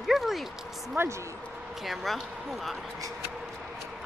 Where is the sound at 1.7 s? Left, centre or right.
Centre.